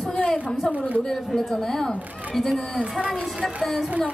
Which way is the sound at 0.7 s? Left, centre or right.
Right.